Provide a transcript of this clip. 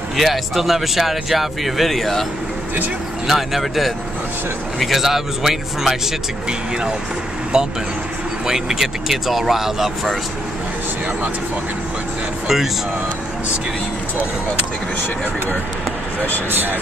Yeah, I still never shouted you out for your video. Did you? No, I never did. Oh, shit. Because I was waiting for my shit to be, you know, bumping. Waiting to get the kids all riled up first. Nice. Yeah, I'm about to fucking put that fucking skit of you talking about taking a shit everywhere. Because that shit is mad.